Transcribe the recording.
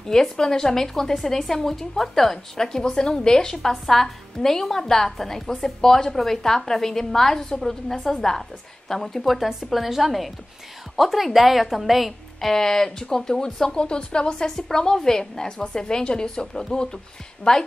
E esse planejamento com antecedência é muito importante para que você não deixe passar nenhuma data, né? Que você pode aproveitar para vender mais o seu produto nessas datas. Então é muito importante esse planejamento. Outra ideia também de conteúdo são conteúdos para você se promover, né? Se você vende ali o seu produto, vai